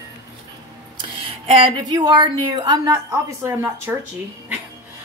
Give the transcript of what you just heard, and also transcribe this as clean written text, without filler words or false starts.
And if you are new, I'm not churchy.